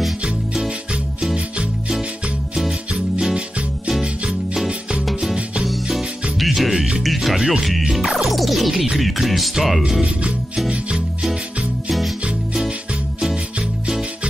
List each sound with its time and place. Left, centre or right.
5.3 s music: right
6.3 s music: centre
10.7 s music: right